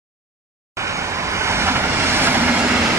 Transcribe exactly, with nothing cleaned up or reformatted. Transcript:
(no speech)